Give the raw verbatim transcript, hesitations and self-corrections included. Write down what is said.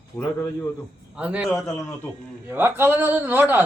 પૂરા કલર જેવું હતું. અને એવા કલરનું હતું. એવા કલર હતો નોટ.